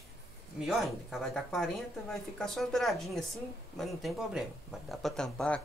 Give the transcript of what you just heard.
Melhor ainda, que vai dar 40, vai ficar só as beiradinhas assim, mas não tem problema. Vai dar pra tampar.